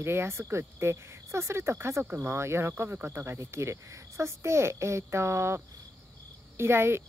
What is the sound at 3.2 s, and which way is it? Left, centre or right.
Speech, right.